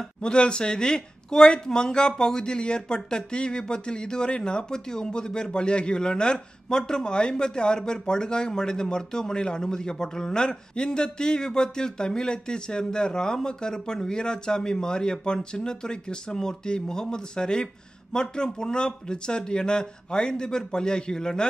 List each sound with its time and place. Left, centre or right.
0.0 s speech: left